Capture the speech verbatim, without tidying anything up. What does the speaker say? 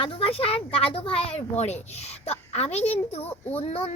দাদু বাসার দাদু ভাইয়ের বরে। তো আমি কিন্তু অন্য।